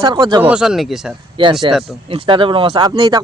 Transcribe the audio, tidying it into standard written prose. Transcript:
Sir, ক'ত যাব? প্ৰমোচন নেকি ছাৰ? য়েছ, ইনষ্টাটো। ইনষ্টাতে প্ৰমোচন। আপুনি এতিয়া।